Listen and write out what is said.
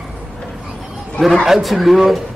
Lad dem altid leve.